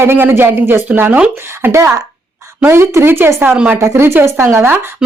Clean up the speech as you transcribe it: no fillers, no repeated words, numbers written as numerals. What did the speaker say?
Lining అనేది jointing చేస్తున్నాను. అంటే మనం ఇది 3 చేస్తాం అనమాట. 3 చేస్తాం కదా.